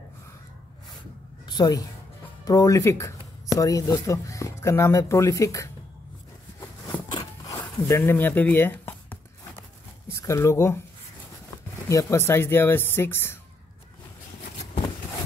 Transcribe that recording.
Sorry prolific, sorry दोस्तों, इसका नाम है prolific. Brand name यहाँ पे भी है, इसका लोगो, ये आपका साइज दिया हुआ है 6।